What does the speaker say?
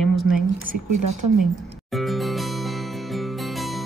Né, em se cuidar também.